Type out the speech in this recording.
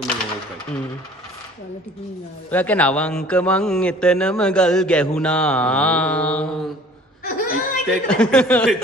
ඔයා කියන්නේ අවංක මං එතනම ගල් ගැහුණා. ඉත්තෙක්.